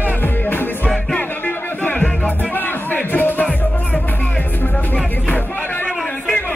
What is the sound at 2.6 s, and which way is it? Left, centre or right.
Music, left.